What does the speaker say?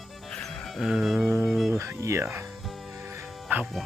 Yeah. I want